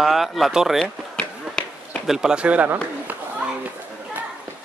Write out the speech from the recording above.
La torre del Palacio de Verano.